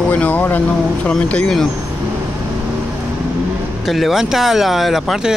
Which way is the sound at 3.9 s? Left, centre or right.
Centre.